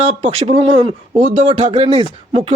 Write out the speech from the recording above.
पक्षप्रमुख म्हणून उद्धव ठाकरेंनीच मुख्य.